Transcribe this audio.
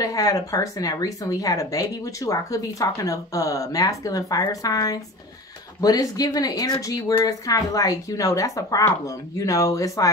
Have had a person that recently had a baby with you. I could be talking of masculine fire signs, but it's giving an energy where it's kind of like, you know, that's a problem. You know, it's like,